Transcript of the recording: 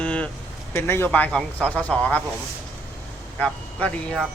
เป็นนโยบายของสสสครับผม ครับก็ดีครับ